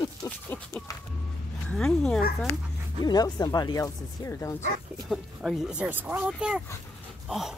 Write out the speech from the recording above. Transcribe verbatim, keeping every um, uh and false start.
Hi, handsome. You know somebody else is here, don't you? Are you, is there a squirrel up there? Oh.